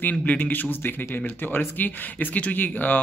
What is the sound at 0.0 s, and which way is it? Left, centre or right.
Speech, left.